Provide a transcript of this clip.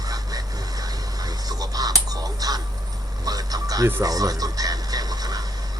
สุขภาพของท่าน เปิดทำการ ยืดเสาหน่อย ต้นแทนแจ้งวัฒนะ